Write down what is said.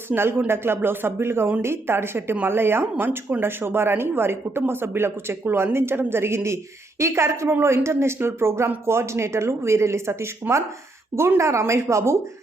నల్గొండ క్లబ్లో సభ్యులుగా ఉండి తాడిశెట్టి మల్లయ్య, మంచుకొండ శోభారాణి వారి కుటుంబ సభ్యులకు చెక్కులు అందించడం జరిగింది. ఈ కార్యక్రమంలో ఇంటర్నేషనల్ ప్రోగ్రామ్ కోఆర్డినేటర్లు వీరెల్లి సతీష్ కుమార్, గుండా రమేష్ బాబు,